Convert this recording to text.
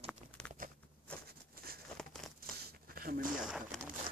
ทำไมไม่อยากกลับ